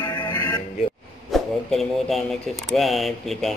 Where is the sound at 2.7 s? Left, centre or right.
Centre.